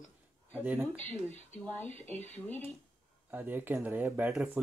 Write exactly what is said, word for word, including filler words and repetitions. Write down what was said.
ಅದೇನಕ್ಕೆ Bluetooth device is ready. ಅದೇಕೆಂದರೆ battery full.